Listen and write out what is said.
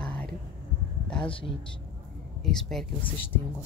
Tá, gente? Eu espero que vocês tenham gostado.